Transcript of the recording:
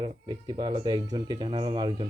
ব্যক্তি বা আলাদা একজনকে জানালাম আরেকজন।